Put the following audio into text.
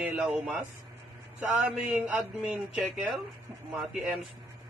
Omas, sa aming admin checker, Mati Ems.